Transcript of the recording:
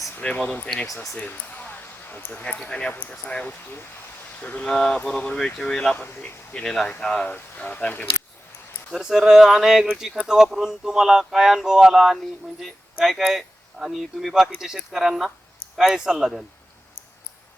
स्प्रेमधून 10X असेल, तर ह्या ठिकाणी आपण त्या सगळ्या गोष्टी शेड्यूल बरोबर वेळच्या वेळेला आपण ते केलेलं आहे का टाइम टेबल. तर सर, अनया ॲग्रोची खतं वापरून तुम्हाला काय अनुभव आला आणि म्हणजे काय काय, आणि तुम्ही बाकीच्या शेतकऱ्यांना काय सल्ला द्याल?